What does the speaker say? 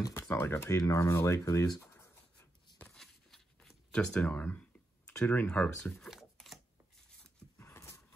It's not like I paid an arm and a leg for these. Just an arm. Chittering Harvester.